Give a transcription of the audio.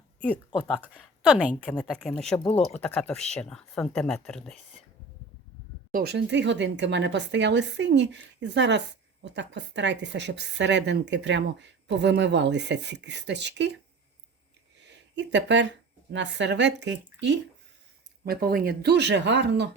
І отак, тоненькими такими, щоб було отака товщина, сантиметр десь. Тож, 2 годинки в мене постояли сині, і зараз отак постарайтеся, щоб зсерединки прямо повимивалися ці кісточки. І тепер на серветки, і ми повинні дуже гарно.